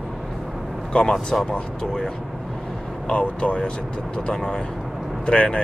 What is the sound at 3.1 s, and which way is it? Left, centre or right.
Speech, left.